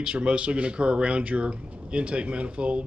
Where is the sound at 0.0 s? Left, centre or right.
Right.